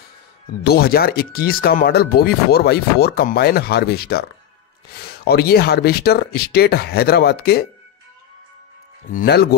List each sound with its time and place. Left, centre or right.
0.7 s speech: left
9.1 s speech: left